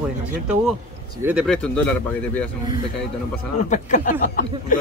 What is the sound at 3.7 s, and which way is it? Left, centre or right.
Speech, left.